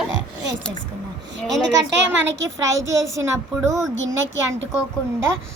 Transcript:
వేసేసుకున్నాం. ఎందుకంటే మనకి ఫ్రై చేసినప్పుడు గిన్నెకి అంటుకోకుండా.